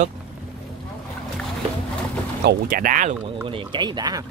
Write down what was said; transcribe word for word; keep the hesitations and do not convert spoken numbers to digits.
Ồ, chà đá luôn mọi người, con này cháy đá.